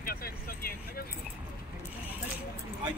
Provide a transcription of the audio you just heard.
Senza niente, capito?